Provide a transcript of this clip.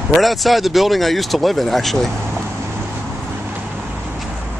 Right outside the building I used to live in, actually.